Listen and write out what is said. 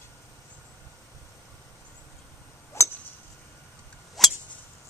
(no speech)